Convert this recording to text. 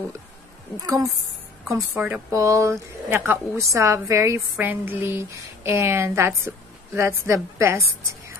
Comfortable, nakausap, very friendly, and that's the best.